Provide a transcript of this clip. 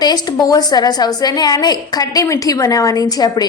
Test બહુ જ સરસ આવશે અને આને ખાટી મીઠી બનાવવાની છે આપણે.